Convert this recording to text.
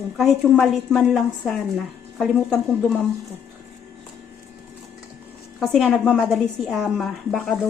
Kahit yung maliit man lang sana. Kalimutan kong dumampot. Kasi nga nagmamadali si Ama. Baka daw